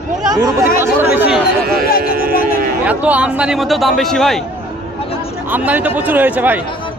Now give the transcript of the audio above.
গরু প্রতি 5,000 বেশি। এত আমদানির মধ্যেও দাম বেশি ভাই। আমদানি তো প্রচুর হয়েছে ভাই।